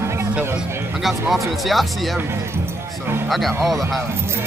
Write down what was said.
Tell us. I got some alternate. See, I see everything. So I got all the highlights.